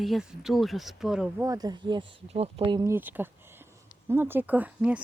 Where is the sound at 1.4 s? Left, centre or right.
Centre.